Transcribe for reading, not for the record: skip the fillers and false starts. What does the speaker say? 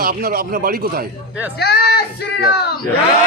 আপনার বাড়ি কোথায়?